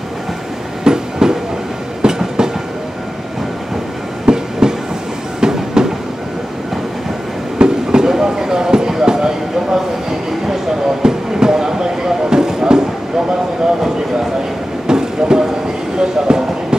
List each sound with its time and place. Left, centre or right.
0.9 s train: centre
4.3 s train: centre
7.5 s train: centre
10.4 s a sound: centre
14.9 s train: centre
16.0 s a sound: centre